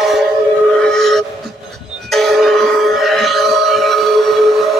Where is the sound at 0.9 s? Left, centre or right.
Centre.